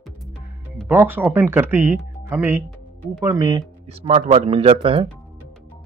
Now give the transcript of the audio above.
Box open करते ही हमें ऊपर में स्मार्ट वॉच मिल जाता है।